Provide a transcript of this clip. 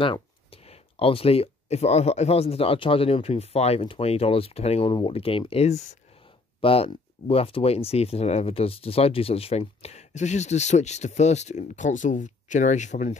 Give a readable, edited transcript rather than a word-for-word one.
Now, obviously, if I was Nintendo, I'd charge anywhere between $5 and $20 depending on what the game is. But we'll have to wait and see if Nintendo ever does decide to do such a thing. Especially as the Switch is the first console generation from